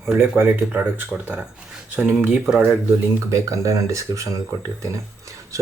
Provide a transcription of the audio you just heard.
ಒಳ್ಳೆ quality products ಕೊಡ್ತಾರೆ. So ನಿಮ್ಗೆ ಈ ಪ್ರಾಡಕ್ಟ್ದು ಲಿಂಕ್ ಬೇಕಂದರೆ ನಾನು ಡಿಸ್ಕ್ರಿಪ್ಷನಲ್ಲಿ ಕೊಟ್ಟಿರ್ತೀನಿ. ಸೊ.